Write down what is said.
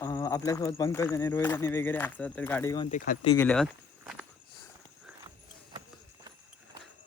आपल्यासोबत पंकज आणि रोहित आणि वगैरे असतात, तर गाडी घेऊन ते खालती गेले आहेत.